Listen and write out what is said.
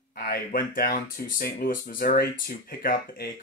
I went down to St. Louis, Missouri to pick up a